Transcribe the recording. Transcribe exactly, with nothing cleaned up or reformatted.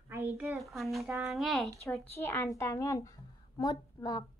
아이들 건강에 좋지 않다면 못 먹.